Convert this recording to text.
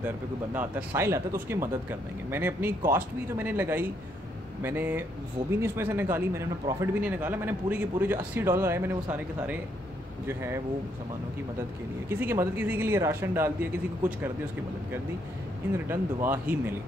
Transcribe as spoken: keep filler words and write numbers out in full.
दर पे कोई बंदा आता है, साइल आता है, तो उसकी मदद कर देंगे। मैंने अपनी कॉस्ट भी जो मैंने लगाई, मैंने वो भी नहीं उसमें से निकाली, मैंने अपना प्रॉफिट भी नहीं निकाला, मैंने पूरी की पूरी जो अस्सी डॉलर आए मैंने वो सारे के सारे जो है वो मुसलमानों की मदद के लिए, किसी की मदद, किसी के लिए राशन डाल दिया, किसी को कुछ कर दिया, उसकी मदद कर दी, इन रिटर्न दुआ ही मिली।